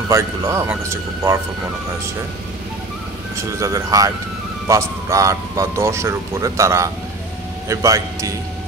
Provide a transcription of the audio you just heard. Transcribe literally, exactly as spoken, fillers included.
বাইকগুলো আমার কাছে খুব পাওয়ারফুল মনে হয়েছে। আসলে যাদের হাইট পাঁচ ফুট আট বা দশের উপরে, তারা এই বাইকটি।